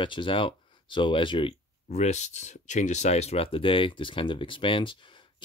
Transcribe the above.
Stretches out. So as your wrist changes size throughout the day, this kind of expands.